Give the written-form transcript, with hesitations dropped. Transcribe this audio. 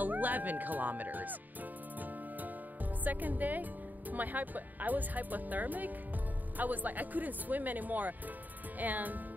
11 kilometers. Second day, I was hypothermic. I was like, I couldn't swim anymore. And